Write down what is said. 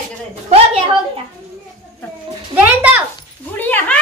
हो गया, हो गया, रहने दो। गुड़िया।